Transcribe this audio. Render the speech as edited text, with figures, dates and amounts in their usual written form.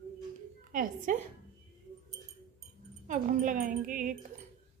ऐसे। अब हम लगाएंगे एक।